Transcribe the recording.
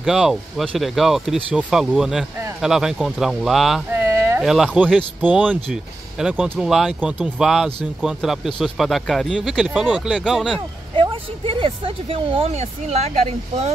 Eu acho legal, aquele senhor falou, né? Ela vai encontrar um lar, ela corresponde, ela encontra um lar, encontra um vaso, encontra pessoas para dar carinho. Viu o que ele falou? Que legal, né? Eu acho interessante ver um homem assim lá garimpando.